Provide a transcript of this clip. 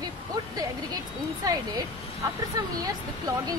We put the aggregates inside it. After some years, the clogging.